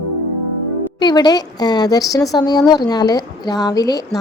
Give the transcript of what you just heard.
ഇവിടെ ദർശന സമയം എന്ന് പറഞ്ഞാൽ രാവിലെ